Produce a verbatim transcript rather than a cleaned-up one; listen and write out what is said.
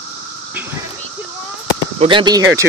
We're gonna be too long? We're gonna be here too.